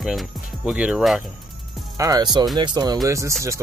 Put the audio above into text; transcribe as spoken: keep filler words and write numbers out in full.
And we'll get it rocking. All right, so next on the list, this is just a